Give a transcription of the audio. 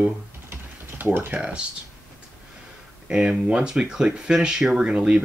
Forecast. And once we click finish here, we're going to leave